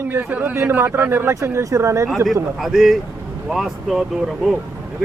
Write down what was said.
చేసిర్రు, దీన్ని మాత్రం నిర్లక్ష్యం చేసిర్రు అనేది చెప్తున్నారు. అది వాస్తవ దూరము.